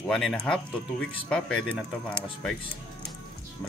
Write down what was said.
1.5 to 2 weeks pa, pwede na to mga ka-spikes.